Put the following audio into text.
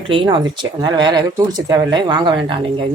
க்ளீனாக வந்துருச்சு. அதனால் வேறு எதுவும் டூல்ஸ் தேவையில்லை, வாங்க வேண்டாம் நீங்கள்.